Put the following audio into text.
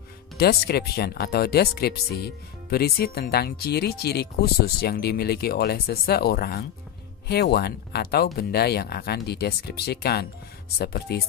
Description atau deskripsi berisi tentang ciri-ciri khusus yang dimiliki oleh seseorang, hewan, atau benda yang akan dideskripsikan, seperti